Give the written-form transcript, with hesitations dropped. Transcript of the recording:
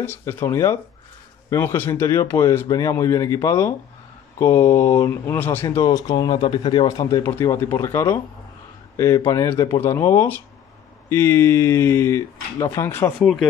Esta unidad. Vemos que su interior pues venía muy bien equipado, con unos asientos con una tapicería bastante deportiva tipo Recaro, paneles de puerta nuevos y la franja azul que